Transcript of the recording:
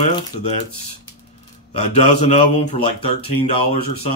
That's a dozen of them for like $13 or something.